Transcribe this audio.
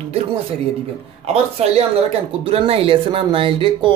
দুধের গুঁয়া সারিয়ে দিবেন। আবার চাইলে আপনারা কেন কদ্দুরা নাইলে আছে না, নাইলে।